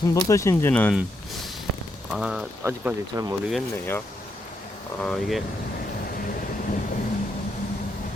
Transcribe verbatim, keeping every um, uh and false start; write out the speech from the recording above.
무슨 버섯인지는 아, 아직까지 잘 모르겠네요. 아, 이게.